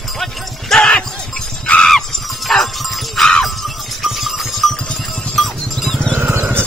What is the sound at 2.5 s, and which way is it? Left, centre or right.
Music, centre.